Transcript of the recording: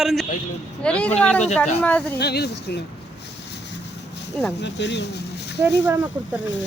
எரியுது பாருங்க கண் மாதிரி. இந்தாங்க. பெரிய பழமாக கொடுத்துட்றீங்களா?